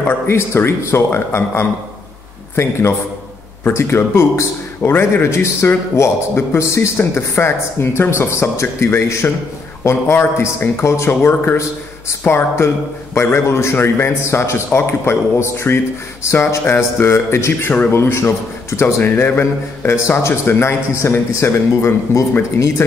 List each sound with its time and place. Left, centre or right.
0.3 s speech: left